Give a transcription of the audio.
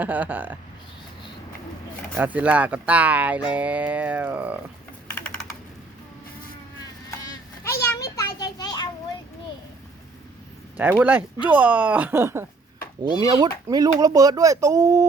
ก็อดซิลล่าก็ตายแล้ว ถ้ายังไม่ตายจะใช้อาวุธนี่ ใช้อาวุธเลยจั่ว โอ้มีอาวุธ มีลูกระเบิดด้วยตู